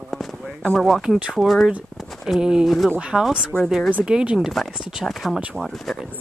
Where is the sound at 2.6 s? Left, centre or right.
Centre.